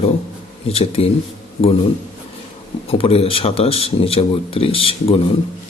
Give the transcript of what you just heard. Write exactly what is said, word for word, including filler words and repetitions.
নিচে তিন গুণন উপরে সাতাশ, নিচে বত্রিশ গুণন।